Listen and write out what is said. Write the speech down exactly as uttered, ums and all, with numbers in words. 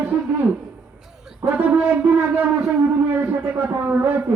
শীঘ্রই গত দু একদিন আগে আমার সেই ইঞ্জিনিয়ারের সাথে কথা হয়েছে।